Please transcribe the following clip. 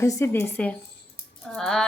ઘસી દેશે. હા.